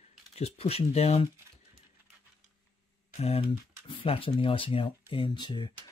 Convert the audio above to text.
Just push them down and flatten the icing out into